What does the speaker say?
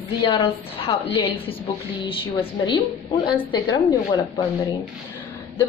زيارة للصفحه اللي على الفيسبوك اللي شيوات مريم، والانستغرام اللي هو la page مريم. دابا.